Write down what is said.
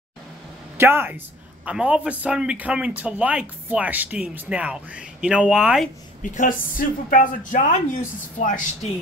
Guys, I'm all of a sudden becoming to like Flash Themes now. You know why? Because Super Bowser John uses Flash Themes.